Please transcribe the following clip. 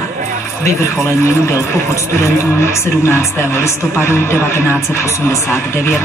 Vyvrcholením byl pochod studentů 17. listopadu 1989.